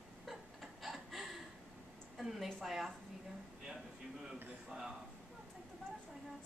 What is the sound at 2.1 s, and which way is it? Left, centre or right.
Speech, centre.